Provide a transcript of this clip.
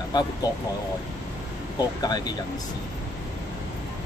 包括國內外各界嘅人士。